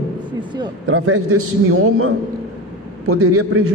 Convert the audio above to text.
Sim, senhor. Através desse mioma, poderia prejudicar.